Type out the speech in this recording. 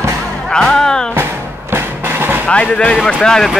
A, ajde da vidimo šta radite.